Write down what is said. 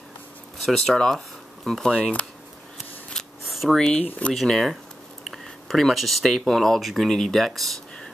So to start off, I'm playing 3 Legionnaire, pretty much a staple in all Dragunity decks.